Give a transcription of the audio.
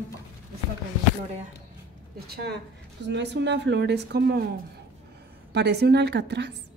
Esta también florea. Echa, pues no es una flor, es como, parece un alcatraz.